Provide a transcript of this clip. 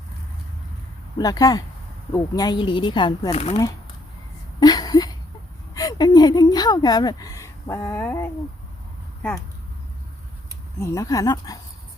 ล่ะค่ะ ลูกใหญ่อีหลีดีค่ะเพื่อน เบิ่งแหน่ ทั้งใหญ่ทั้งยาวค่ะ ว้าย ค่ะ นี่เนาะค่ะเนาะ